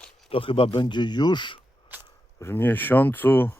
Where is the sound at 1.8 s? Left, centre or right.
Centre.